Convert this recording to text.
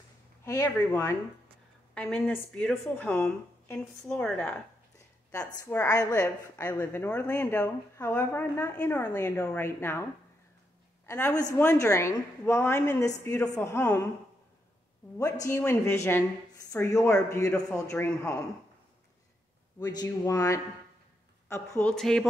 Hey everyone, I'm in this beautiful home in Florida. That's where I live. I live in Orlando. However, I'm not in Orlando right now. And I was wondering, while I'm in this beautiful home, what do you envision for your beautiful dream home? Would you want a pool table?